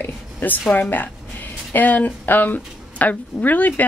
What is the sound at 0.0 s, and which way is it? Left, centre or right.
Speech, left.